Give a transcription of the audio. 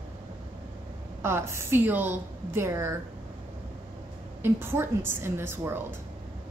feel their importance in this world.